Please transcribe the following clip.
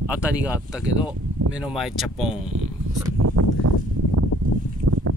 当たりがあったけど、目の前チャポン。